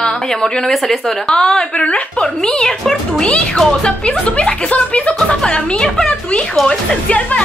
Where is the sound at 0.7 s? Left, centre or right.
Centre; by 6.4 s left.